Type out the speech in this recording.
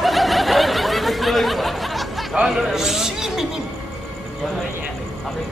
Rồi.